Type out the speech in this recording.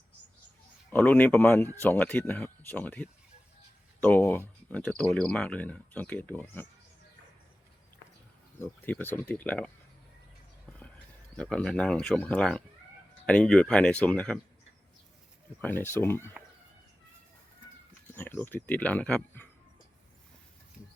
อ๋อลูกนี้ประมาณ2 อาทิตย์นะครับ2 อาทิตย์ โตมันจะโตเร็วมากเลยนะสังเกตดูครับ ลูกที่ผสมติดแล้ว แล้วก็มานั่งชมข้างล่าง อันนี้อยู่ภายในซุ้มนะครับ อยู่ภายในซุ้ม เนี่ยลูกติดๆแล้วนะครับ